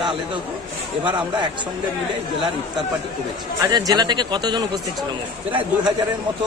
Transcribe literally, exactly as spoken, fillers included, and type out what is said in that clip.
আলাদা হতো। এবার আমরা একসঙ্গে মিলে জেলার ইফতার পার্টি করেছি। আচ্ছা, জেলা থেকে কতজন উপস্থিত ছিল মোট? প্রায় দু হাজারের মতো।